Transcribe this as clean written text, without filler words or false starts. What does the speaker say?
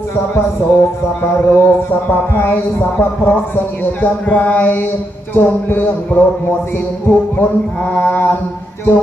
สัพพโศกสัพพโรคสัพพภัยสัพพเคราะห์เสนียดจันไร จงเปลื้องปลดหมดสิ้นทุกพ้นผ่านจง